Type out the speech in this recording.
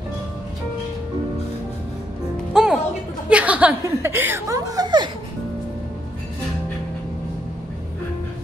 어머! 야, 안 돼. 어머.